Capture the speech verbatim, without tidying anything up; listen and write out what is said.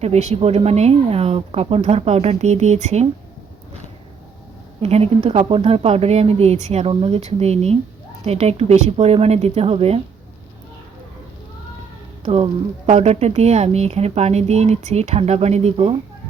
বেশি পরিমাণে কাপড় ধোয়ার পাউডার দিয়ে দিয়েছি। এখানে কিন্তু কাপড় ধোয়ার পাউডারই আমি দিয়েছি, আর অন্য কিছু দিইনি। তো এটা একটু বেশি পরিমাণে দিতে হবে। তো পাউডারটা দিয়ে আমি এখানে পানি দিয়ে নিচ্ছি, ঠান্ডা পানি দিব।